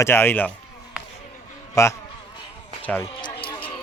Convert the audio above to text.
ચાવી લાવો. પા ચાવી.